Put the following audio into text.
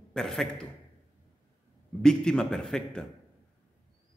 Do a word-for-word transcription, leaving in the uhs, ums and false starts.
Perfecto. Víctima perfecta.